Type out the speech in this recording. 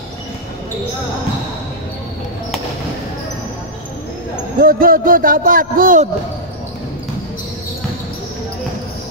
Good, good, good. Dapat, good.